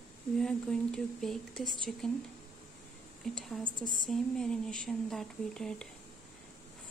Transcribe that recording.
We are going to bake this chicken. It has the same marination that we did.